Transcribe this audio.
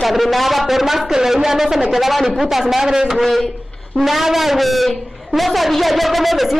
Encabronaba, por más que leía, no se me quedaba ni putas madres, güey. Nada, güey. No sabía yo cómo decir.